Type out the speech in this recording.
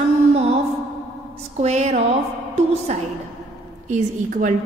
Sum of square of two side is equal.